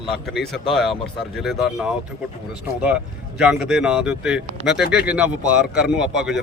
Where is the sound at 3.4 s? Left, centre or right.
Centre.